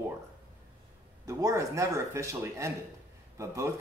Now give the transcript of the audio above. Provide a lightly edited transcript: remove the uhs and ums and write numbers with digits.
War. The war has never officially ended, but both